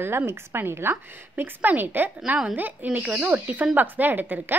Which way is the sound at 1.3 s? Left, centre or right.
Right.